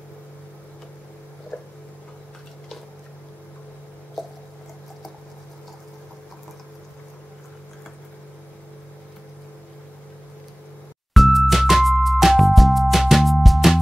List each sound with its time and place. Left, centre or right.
1.5 s a sound: left
4.2 s squish: centre
11.1 s music: centre